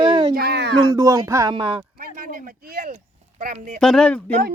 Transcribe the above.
ง ลุงดวงพามา ไม่มาเนี่ยมาเจียล 5 เนี่ย ตอนแรก